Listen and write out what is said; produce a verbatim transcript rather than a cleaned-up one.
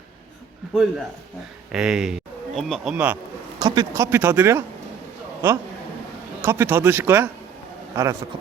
몰라. 에이. 엄마, 엄마, 커피 커피 더 드려? 어? 커피 더 드실 거야? 알았어. 커피.